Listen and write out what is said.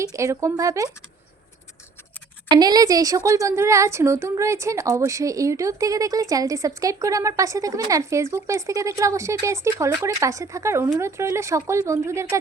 ঠিক এরকমভাবে। চ্যানেলে যেই সকল বন্ধুরা আজ নতুন রয়েছেন, অবশ্যই ইউটিউব থেকে দেখলে চ্যানেলটি সাবস্ক্রাইব করে আমার পাশে থাকবেন, আর ফেসবুক পেজ থেকে দেখলে অবশ্যই পেজটি ফলো করে পাশে থাকার অনুরোধ রইল সকল বন্ধুদের কাছে।